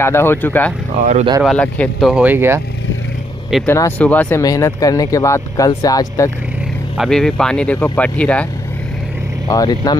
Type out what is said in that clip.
आधा हो चुका है और उधर वाला खेत तो हो ही गया। इतना सुबह से मेहनत करने के बाद कल से आज तक अभी भी पानी देखो पट ही रहा है। और इतना।